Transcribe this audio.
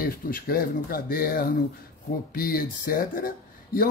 Escreve no caderno, copia, etc. E ao